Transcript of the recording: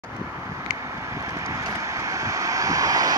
(no speech)